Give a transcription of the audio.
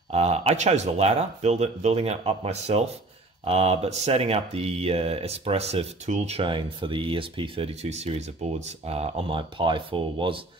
I chose the latter, building it up myself, but setting up the Espressif toolchain for the ESP32 series of boards on my Pi 4 was